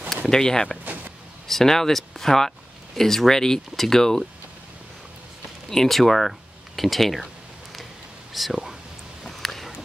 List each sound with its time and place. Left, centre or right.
0.3 s speech: centre
5.7 s speech: centre
8.3 s speech: centre
9.2 s a sound: centre